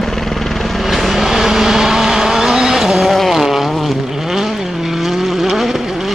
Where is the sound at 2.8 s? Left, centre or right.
Centre.